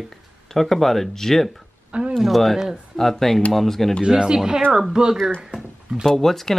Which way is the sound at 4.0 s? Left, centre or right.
Right.